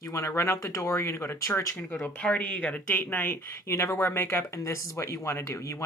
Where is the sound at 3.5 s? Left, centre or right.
Left.